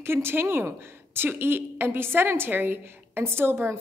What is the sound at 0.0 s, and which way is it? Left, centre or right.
A woman's voice, right.